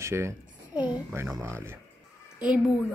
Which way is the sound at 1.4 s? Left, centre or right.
Right.